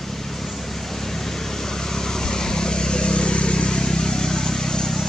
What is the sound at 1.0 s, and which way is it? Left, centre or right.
Vehicle, centre.